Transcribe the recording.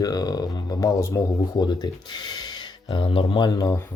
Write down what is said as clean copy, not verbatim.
мало змогу виходити нормально.